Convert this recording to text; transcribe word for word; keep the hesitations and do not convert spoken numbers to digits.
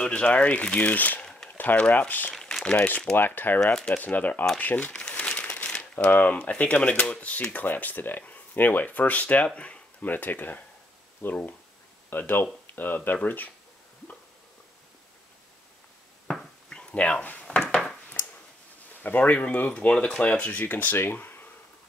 Desire, you could use tie wraps, a nice black tie wrap, that's another option. Um, I think I'm gonna go with the C-clamps today. Anyway, first step, I'm gonna take a little adult uh, beverage. Now, I've already removed one of the clamps, as you can see.